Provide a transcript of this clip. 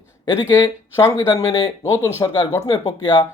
এদিকে সংবিধান মেনে নতুন সরকার গঠনের প্রক্রিয়া।